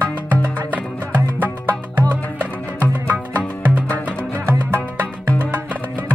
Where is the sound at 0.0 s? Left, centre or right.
Right.